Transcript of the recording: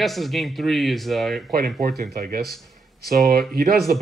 Game 3 is quite important, I guess. So he does the